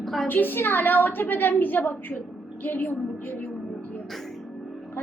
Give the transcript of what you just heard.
Kesin hala o tepeden bize bakıyordu. Geliyor mu, geliyor mu diye.